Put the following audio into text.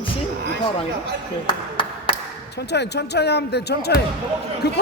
씨? 이파울 아닌가? 오케이. 천천히 천천히 하면 돼. 천천히.